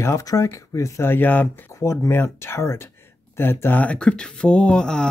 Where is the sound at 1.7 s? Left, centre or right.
Left.